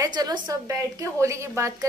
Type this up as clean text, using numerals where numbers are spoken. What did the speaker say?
चलो सब बैठ के होली की बात।